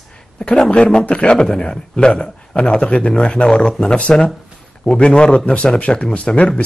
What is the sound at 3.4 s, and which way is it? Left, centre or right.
Speech, centre.